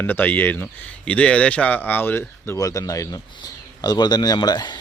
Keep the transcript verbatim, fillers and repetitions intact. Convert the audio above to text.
തൈയായിരുന്നു. ഇത് ഏകദേശം ആ- ആ ഒരു ഇതുപോലെ തന്നെ ആയിരുന്നു. അതുപോലെ തന്നെ നമ്മളെ.